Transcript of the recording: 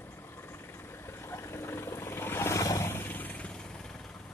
(no speech)